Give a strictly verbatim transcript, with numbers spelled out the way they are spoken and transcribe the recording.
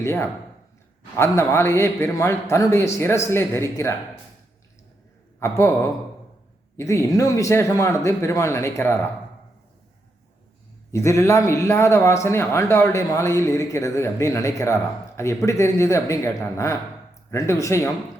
இல்லையா, அந்த மாலையை பெருமாள் தன்னுடைய சிரசிலே தரிக்கிறார். அப்போது இது இன்னும் விசேஷமானது பெருமாள் நினைக்கிறாராம். இதிலெல்லாம் இல்லாத வாசனை ஆண்டாளுடைய மாலையில் இருக்கிறது அப்படின்னு நினைக்கிறாராம். அது எப்படி தெரிஞ்சது அப்படின்னு கேட்டான்னா ரெண்டு விஷயம்.